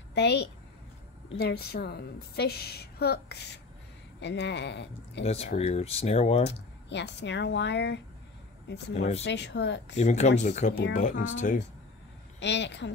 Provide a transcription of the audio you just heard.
Bait. There's some fish hooks, and that's for your snare wire. Yeah, snare wire, and some more fish hooks. Even comes with a couple of buttons too. And it comes.